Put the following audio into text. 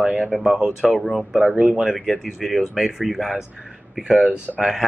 I am in my hotel room, but I really wanted to get these videos made for you guys because I